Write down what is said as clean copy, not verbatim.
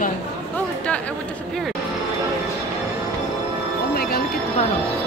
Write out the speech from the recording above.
Oh, it disappeared. Oh my god, look at the bottle.